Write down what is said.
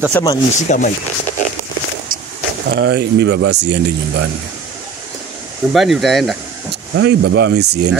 Utasema nishika mic. Ai, mi baba siendi nyumbani. Nyumbani utaenda. Ai baba, mi siendi.